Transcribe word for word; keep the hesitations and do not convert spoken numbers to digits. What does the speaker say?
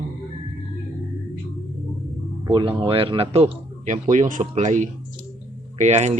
Pulang wire na to. Yan po yung supply. Kaya hindi